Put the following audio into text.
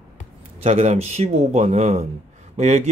자, 그 다음 15번은 뭐 여기.